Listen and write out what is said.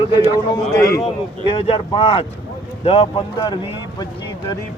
એવું ન મૂકે. 2005, 10, 15, 20, 25, 30.